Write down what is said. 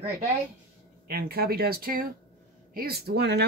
Great day. And Cubbi does too. He's the one and